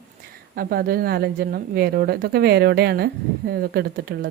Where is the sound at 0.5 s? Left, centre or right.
Right.